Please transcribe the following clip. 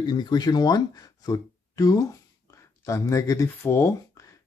In equation 1, so 2 times negative 4.